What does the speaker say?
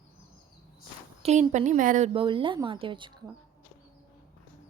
Clean பண்ணி வேறு ஒரு பவுலில் மாற்றி வச்சுக்கலாம்.